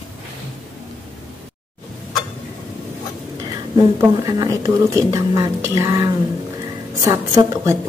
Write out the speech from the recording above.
Mumpung anake turu ki ndang madang. Satset wet.